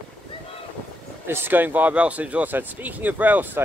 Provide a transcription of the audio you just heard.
This is going via Railstones Roadside. Speaking of Railstones,